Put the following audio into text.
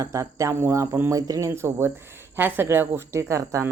जातात. त्यामुळं आपण मैत्रिणींसोबत ह्या सगळ्या गोष्टी करताना.